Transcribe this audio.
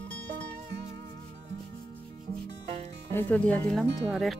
এই তো দিয়া দিলাম। তো আর।